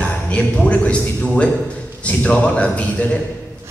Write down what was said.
Anni, eppure questi due si trovano a vivere.